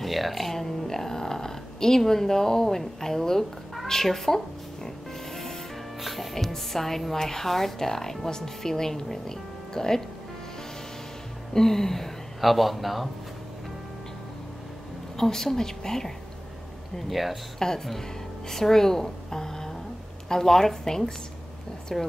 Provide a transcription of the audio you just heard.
Yes. And even though when I look cheerful, inside my heart, I wasn't feeling really good. How about now? Oh, so much better. Yes. Through a lot of things, through.